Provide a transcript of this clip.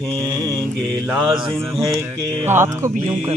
देखेंगे। लाजिम है कि हाथ को भी यूं।